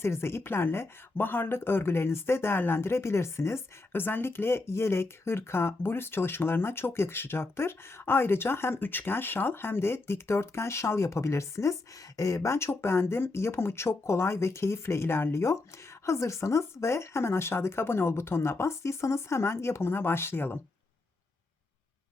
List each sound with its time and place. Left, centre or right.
0.0 s speech: left
3.9 s speech: left
16.0 s speech: left